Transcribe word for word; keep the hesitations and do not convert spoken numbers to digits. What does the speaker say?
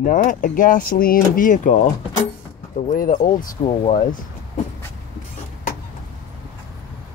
Not a gasoline vehicle the way the old school was.